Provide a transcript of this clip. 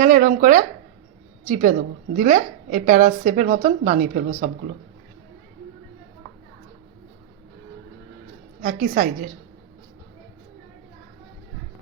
এরকম করে চিপে দেবো, দিলে এই প্যারাস শেপের মতন বানিয়ে ফেলবো সবগুলো একই সাইজের।